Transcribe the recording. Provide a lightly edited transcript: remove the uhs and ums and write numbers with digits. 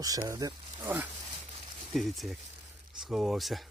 Ще один. О, дивіться, як сховався.